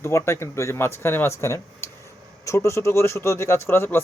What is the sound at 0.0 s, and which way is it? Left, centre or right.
Speech, left.